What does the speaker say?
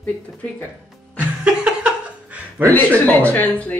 With paprika. Very straightforward.